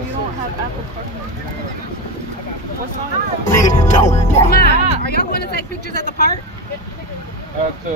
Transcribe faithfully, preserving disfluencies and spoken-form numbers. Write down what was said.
You don't have Apple CarPlay. What song is that? Nigga, don't. Are y'all going to take pictures at the park? Uh, to